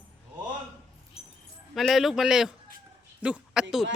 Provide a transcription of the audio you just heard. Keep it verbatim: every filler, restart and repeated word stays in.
มาเร็วลูกมาเร็ว ดูอาตูด